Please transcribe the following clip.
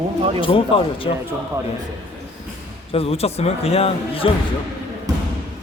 좋은 파울이었습니다. 좋은 파울이었죠? 예, 좋은 파울이었어요. 그래서 놓쳤으면 그냥 2점이죠.